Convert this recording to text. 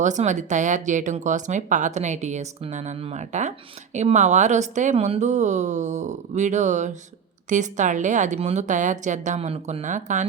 కోసం అది తయారు చేయటం కోసమే పాత నైటీ వేసుకున్నాను అనమాట. మా వారు వస్తే ముందు వీడియో తీస్తాడులే, అది ముందు తయారు చేద్దాం అనుకున్నా. కానీ.